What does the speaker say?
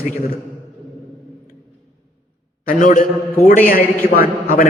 തന്നോട് കൂടെയായിരിക്കുവാൻ അവൻ.